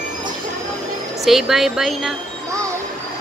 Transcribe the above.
Say bye-bye na. Bye.